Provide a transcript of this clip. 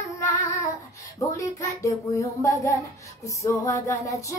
Buli kadde kuyombagana, kusoowagana.